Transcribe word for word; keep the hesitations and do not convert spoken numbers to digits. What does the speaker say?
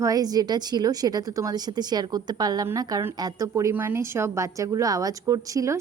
Voice যেটা ছিল সেটা তো তোমাদের সাথে শেয়ার করতে পারলাম না, কারণ এত পরিমাণে সব বাচ্চাগুলো আওয়াজ করছিল।